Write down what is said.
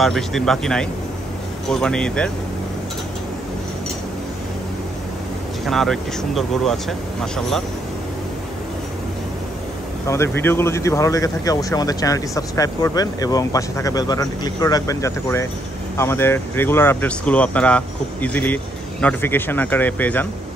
আর বেশি দিন বাকি নাই কোরবানি ঈদের। যেখানে আরও একটি সুন্দর গরু আছে মাশাআল্লাহ। তো আমাদের ভিডিওগুলো যদি ভালো লেগে থাকে অবশ্যই আমাদের চ্যানেলটি সাবস্ক্রাইব করবেন এবং পাশে থাকা বেল বাটনটি ক্লিক করে রাখবেন, যাতে করে আমাদের রেগুলার আপডেটসগুলো আপনারা খুব ইজিলি নোটিফিকেশন আকারে পেয়ে যান।